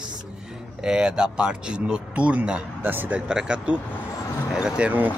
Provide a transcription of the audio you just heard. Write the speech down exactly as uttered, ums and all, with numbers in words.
É da parte noturna da cidade de Paracatu. É, já tem um